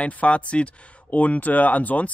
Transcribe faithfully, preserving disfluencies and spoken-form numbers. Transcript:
Fazit. Und äh, ansonsten